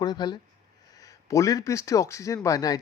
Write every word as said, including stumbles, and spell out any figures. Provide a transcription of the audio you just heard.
করে ফেলে। পলির পৃষ্ঠে অক্সিজেন বা।